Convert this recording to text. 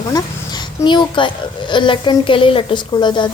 ನೀವು ಲಟ್ಟಣಿಗೆಯಲ್ಲಿ ಲಟ್ಟಿಸ್ಕೊಳ್ಳೋದಾದರೆ.